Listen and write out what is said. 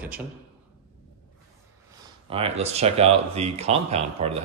Kitchen. All right, let's check out the compound part of the